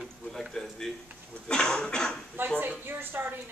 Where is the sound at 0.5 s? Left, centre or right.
Centre.